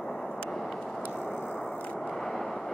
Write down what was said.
(no speech)